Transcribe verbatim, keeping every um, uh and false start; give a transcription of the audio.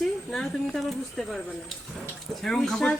না, তুমি তো আবার বুঝতে পারবে না। সেরকম খাবো।